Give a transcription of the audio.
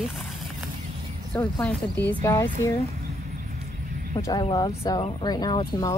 So we planted these guys here, which I love. So right now it's mowed.